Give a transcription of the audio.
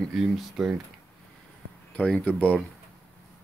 Instängd. Ta inte barn.